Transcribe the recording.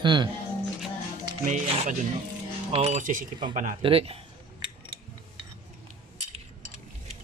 May ano pa dun, no? Oo, sisikipan pa natin. Dire.